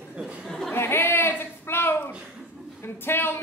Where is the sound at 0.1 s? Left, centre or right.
Centre.